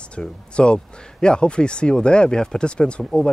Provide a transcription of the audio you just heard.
too. So yeah, hopefully see you there. We have participants from over